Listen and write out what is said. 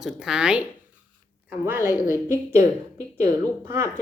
สุดท้าย คำว่าอะไรเอ่ย picture picture รูปภาพใช่